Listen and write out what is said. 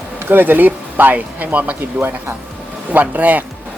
ก็เลยจะรีบไปให้มอสมากินด้วยนะคะ วันแรก